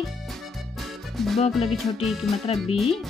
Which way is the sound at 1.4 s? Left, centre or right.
Left.